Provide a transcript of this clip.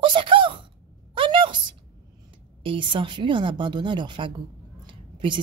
Au secours! Un ours! Et ils s'enfuient en abandonnant leur fagot. Petit.